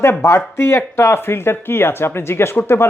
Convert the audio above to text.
বাড়তি একটা ফিল্টার কি আছে আপনি জিজ্ঞেস করতে পারেন।